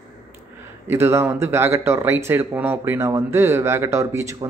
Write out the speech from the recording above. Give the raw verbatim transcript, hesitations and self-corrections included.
இதுதான் வந்து Vagator right side போனோம் அப்படின்னா வந்து வேகட்டார் பீச்சுக்கு.